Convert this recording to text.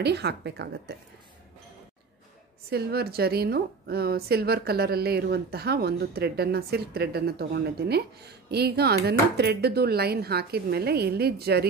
ಹಾಕಬೇಕಾಗತ್ತೆ. Silver ಜರಿನೂ silver ಕಲರಲ್ಲೇ ಇರುವಂತಹ ಒಂದು ಥ್ರೆಡ್ಡನ್ನು, ಸಿಲ್ಕ್ ಥ್ರೆಡ್ಡನ್ನು ತೊಗೊಂಡಿದ್ದೀನಿ. ಈಗ ಅದನ್ನು ಥ್ರೆಡ್ದು ಲೈನ್ ಹಾಕಿದ ಮೇಲೆ ಇಲ್ಲಿ ಜರಿ.